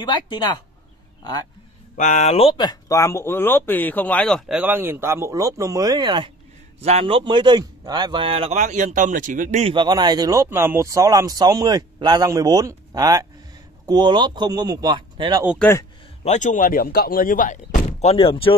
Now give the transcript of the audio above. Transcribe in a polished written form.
Bách tí nào. Đấy. Và lốp này, toàn bộ lốp thì không nói rồi. Đấy, các bác nhìn toàn bộ lốp nó mới như này, dàn lốp mới tinh. Đấy, về là các bác yên tâm là chỉ việc đi. Và con này thì lốp là 165 60 la răng 14. Đấy. Cua lốp không có mục mọt, thế là ok. Nói chung là điểm cộng là như vậy. Còn điểm trừ.